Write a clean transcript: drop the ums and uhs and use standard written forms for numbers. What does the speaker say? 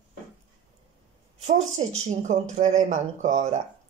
Forse ci incontreremo ancora.